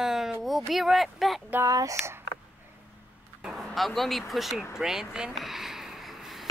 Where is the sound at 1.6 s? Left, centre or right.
Right.